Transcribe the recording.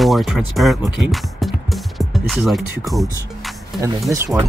More transparent looking. This is like two coats. And then this one.